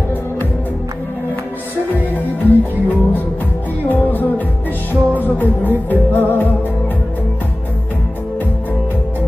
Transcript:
Celui qui dit, qui ose des choses mais ne les fait pas.